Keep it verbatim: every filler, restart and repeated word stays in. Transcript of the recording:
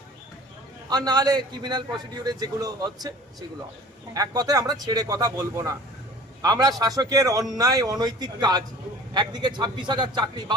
আর নাহলে ক্রিমিনাল প্রসিডিউরে যেগুলো হচ্ছে সেগুলো হবে। এক কথায় আমরা ছেড়ে কথা বলবো না। আমরা শাসকের অন্যায় অনৈতিক কাজ, একদিকে ছাব্বিশ হাজার চাকরি।